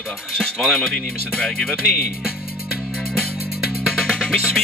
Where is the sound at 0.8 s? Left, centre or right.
Left.